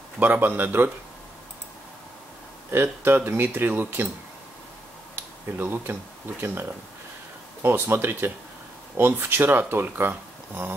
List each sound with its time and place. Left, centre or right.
0.2 s speech: right
2.7 s speech: right
5.6 s speech: right
7.6 s speech: right